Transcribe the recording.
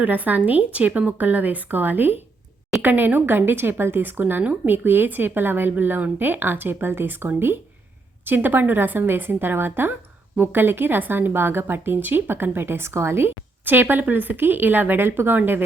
రసాన్ని చేప ముక్కల్లో వేసుకోవాలి. ఇక్కడ నేను గండి చేపలు తీసుకున్నాను. మీకు ఏ చేపలు అవైలబుల్లో ఉంటే ఆ చేపలు తీసుకోండి. చింతపండు రసం వేసిన తర్వాత ముక్కలకి రసాన్ని బాగా పట్టించి పక్కన పెట్టేసుకోవాలి. చేపల పులుసుకి ఇలా వెడల్పుగా ఉండే